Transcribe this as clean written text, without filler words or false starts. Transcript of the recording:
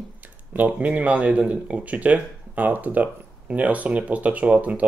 No minimálne jeden deň určite a teda mne osobne postačoval ten